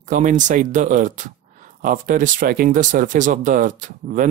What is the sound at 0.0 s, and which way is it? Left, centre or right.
Speech, right.